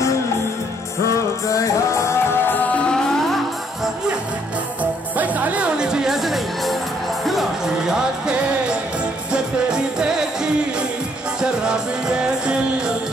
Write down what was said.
हो गया। भाई तालियां होनी चाहिए, ऐसे नहीं। गुलाबी आंखें जो तेरी देखी, शराबी ये दिल।